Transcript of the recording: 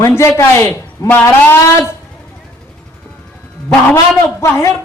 म्हणजे काय महाराज, भावानं बाहेर.